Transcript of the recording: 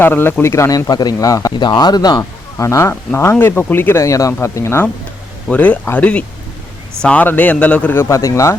சாரலில் குளிக்கிறானேன்னு பார்க்குறீங்களா? இது ஆறு தான். ஆனால் நாங்கள் இப்போ குளிக்கிற இடம் பார்த்தீங்கன்னா ஒரு அருவி. சாரலே எந்த அளவுக்கு இருக்குது பார்த்தீங்களா?